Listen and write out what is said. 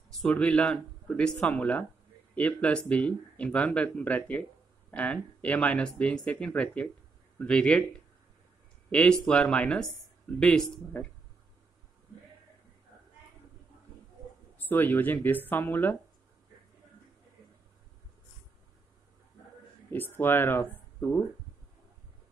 Should we learn to this formula, a plus b in one bracket and a minus b in second bracket, we get a square minus b square. So using this formula, square of 2.